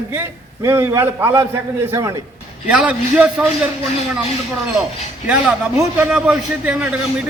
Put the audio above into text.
మేము ఇవాళ పాలాభిషేకం చేసామండి. ఇవాళ విజయోత్సవం జరుపుకుంటున్నామండి అనంతపురంలో. ఇవాళ నభూత భవిష్యత్తు అన్నట్టుగా మీటింగ్.